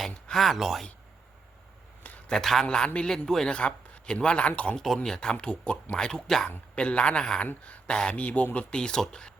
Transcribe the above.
ง500แต่ทางร้านไม่เล่นด้วยนะครับ เห็นว่าร้านของตนเนี่ยทำถูกกฎหมายทุกอย่างเป็นร้านอาหาร แต่มีวงดนตรีสด